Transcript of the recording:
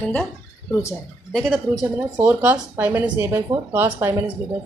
రకంగా ప్రూవ్ చేయాలి. ఇదే కదా ప్రూవ్ చేయమన్నారు. 4 cos pi minus a by 4 cos pi minus b by.